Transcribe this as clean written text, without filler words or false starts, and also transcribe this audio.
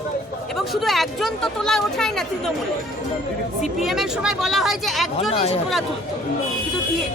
এবং শুধু একজন তো তোলা ওঠায় না তৃণমূলে। সিপিএম এর সময় বলা হয় যে একজন এসে তোলা তুলতো, কিন্তু।